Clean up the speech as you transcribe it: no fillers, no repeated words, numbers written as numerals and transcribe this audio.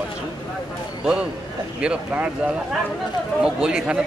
भन्छु, बरु मेरो प्राण जाला, म गोली खान।